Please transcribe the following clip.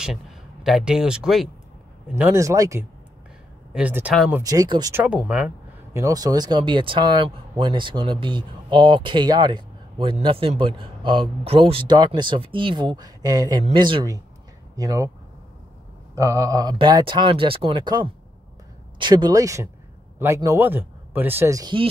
That day is great. None is like it. It is the time of Jacob's trouble, man. You know, so it's going to be a time when it's going to be all chaotic with nothing but gross darkness of evil and misery, you know, bad times that's going to come. Tribulation like no other. But it says he